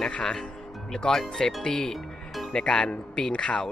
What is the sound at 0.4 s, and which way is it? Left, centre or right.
Speech, centre.